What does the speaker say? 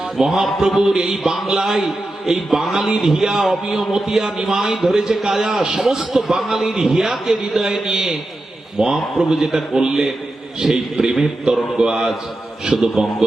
মহাপ্রভুর এই বাংলায় এই বাঙালির হিয়া অমিয় মতিয়া নিমাই ধরেছে কায়া, সমস্ত বাঙালির হিয়াকে হৃদয়ে নিয়ে মহাপ্রভু যেটা করলেন, সেই প্রেমের তরঙ্গ আজ শুধু বঙ্গ।